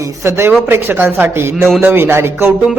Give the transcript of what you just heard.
सदैव प्रेक्षकांसाठी नवनवीन आणि कौटुंबिक.